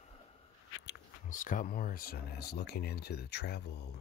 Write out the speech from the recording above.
Scott Morrison is looking into the travel